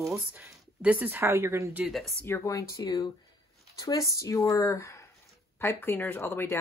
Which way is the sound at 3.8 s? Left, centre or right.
Left.